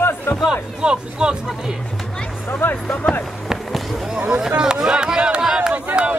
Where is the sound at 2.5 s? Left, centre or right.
Left.